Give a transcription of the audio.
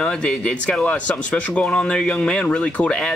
It's got a lot of something special going on there, young man. Really cool to add.